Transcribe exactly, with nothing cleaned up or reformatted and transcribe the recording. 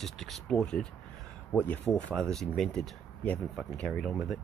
Just exploited what your forefathers invented. You haven't fucking carried on with it.